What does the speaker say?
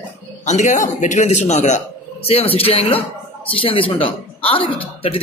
అందుకే వెర్టికల్ తీసుకుంటాం. ఇక్కడ same 60 angle 60 angle తీసుకుంటాం, ఆర్ 30.